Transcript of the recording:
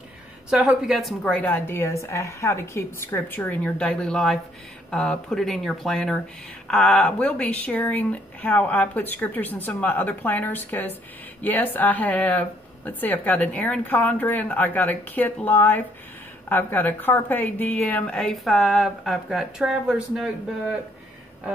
So I hope you got some great ideas how to keep scripture in your daily life, put it in your planner. I will be sharing how I put scriptures in some of my other planners because, yes, I have, let's see, I've got an Erin Condren, I got a Kit Life, I've got a Carpe Diem A5, I've got Traveler's Notebook,